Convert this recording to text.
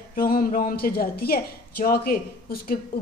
रोम रोम से जाती है, जाके उसके।